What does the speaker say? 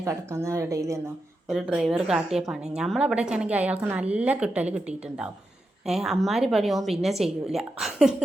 കിടക്കുന്ന ഇടയിൽ നിന്ന് ഒരു ഡ്രൈവർ കാട്ടിയ പണി. നമ്മളവിടെയൊക്കെ ആണെങ്കിൽ അയാൾക്ക് നല്ല കിട്ടൽ കിട്ടിയിട്ടുണ്ടാവും. അമ്മാരി പണി ഓൻ പിന്നെ ചെയ്യൂല.